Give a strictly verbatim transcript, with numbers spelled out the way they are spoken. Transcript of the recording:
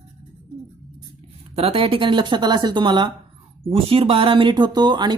तर आता या ठिकाणी लक्षात आलं असेल तुम्हाला, उशीर बारा मिनिट होतो आणि.